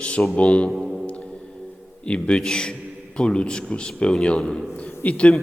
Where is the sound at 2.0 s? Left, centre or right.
Left.